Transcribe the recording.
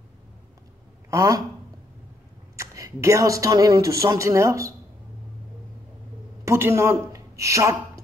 Huh? Girls turning into something else? Putting on short.